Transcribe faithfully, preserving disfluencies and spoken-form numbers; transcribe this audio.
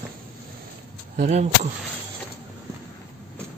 Ремку.